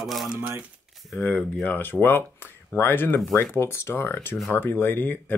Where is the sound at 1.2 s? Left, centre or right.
Centre.